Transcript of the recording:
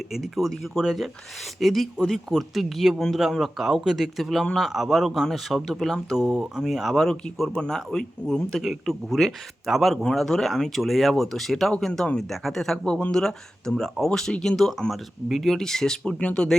এদিকে ওদিকে করে যায়। এদিক ওদিক করতে গিয়ে বন্ধুরা আমরা কাউকে দেখতে পেলাম না, আবারও গানের শব্দ পেলাম। তো আমি আবারও কী করব না, ওই রুম থেকে একটু ঘুরে আবার ঘোড়া ধরে আমি চলে যাব। তো সেটাও কিন্তু আমি দেখাতে থাকবো বন্ধুরা, তোমরা অবশ্যই কিন্তু আমার ভিডিওটি শেষ পর্যন্ত দেখ।